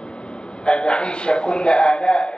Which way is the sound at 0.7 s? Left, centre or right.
Left.